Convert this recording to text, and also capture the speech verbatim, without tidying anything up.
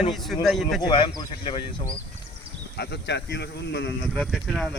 सुद्धा इथंच लोक व्यायाम करू शकले पाहिजे समोर. आता चार तीन वर्षापासून नगराध्यक्ष ना.